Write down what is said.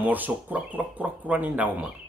Morceau kura kura kura kuranin d'aw ma.